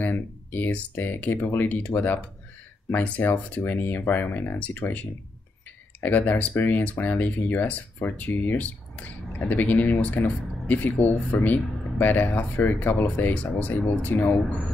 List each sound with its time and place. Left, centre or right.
0.0 s speech: left